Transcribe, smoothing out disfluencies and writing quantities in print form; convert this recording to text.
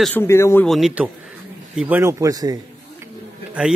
Es un video muy bonito. Y bueno, pues ahí.